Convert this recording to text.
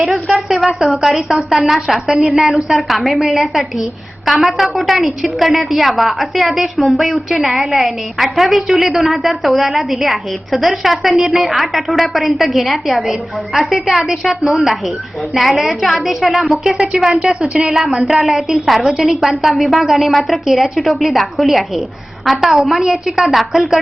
बेरोजगार सेवा सहकारी संस्थांना शासन निर्णयानुसार कामे मिळण्यासाठी कामाचा कोटा निश्चित करण्यात यावा, असे आदेश मुंबई उच्च न्यायालयाने 28 जुलै 2014ला दिले आहेत. सदर शासन निर्णय 8 आठवड्यापर्यंत घेण्यात यावेत, असे त्या आदेशात नोंद आहे. न्यायालयाच्या आदेशाला, मुख्य सचिवांच्या सूचनेला मंत्रालयातील सार्वजनिक बांधकाम विभागाने मात्र केराची टोपली दाखवली आहे. आता अवमान याचिका दाखल.